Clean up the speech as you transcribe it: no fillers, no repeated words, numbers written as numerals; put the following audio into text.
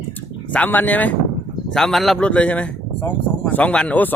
3 วันใช่ไหม3 วันรับรถเลยใช่ไหม 2 วัน 2 วันโอ้